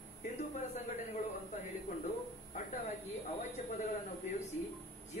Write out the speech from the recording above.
ಹಿಂದೂ ಪರ ಸಂಘಟನೆಗಳು ಅಂತ ಹೇಳಿಕೊಂಡು ಅಡ್ಡ ಹಾಕಿ ಅವಾಚ್ಯ ಪದಗಳನ್ನು ಉಪಯೋಗಿಸಿ.